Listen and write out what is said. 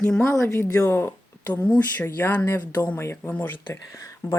Знімала відео, тому що я не вдома, як ви можете бачити.